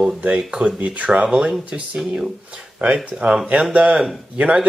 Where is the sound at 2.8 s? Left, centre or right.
Right.